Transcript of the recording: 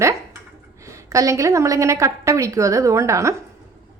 അല്ലെങ്കിൽ നമ്മളിങ്ങനെ കട്ട പിടിക്കും, അതുകൊണ്ടാണ്.